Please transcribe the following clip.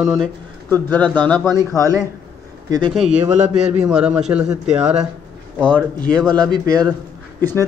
उन्होंने, तो ज़रा दाना पानी खा लें। ये देखें, ये वाला पेयर भी हमारा माशाल्लाह से तैयार है और ये वाला भी पेयर इसने।